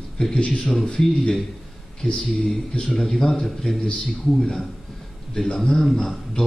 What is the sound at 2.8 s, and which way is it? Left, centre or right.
A man's voice, centre.